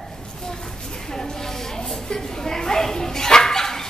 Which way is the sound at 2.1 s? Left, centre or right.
Centre.